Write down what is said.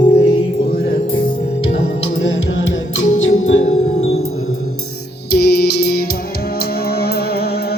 కై మొరపె నా మొర నాలకించు ప్రభువా. దేవా.